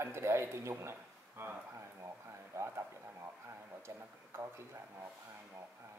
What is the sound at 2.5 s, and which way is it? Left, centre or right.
Speech, right.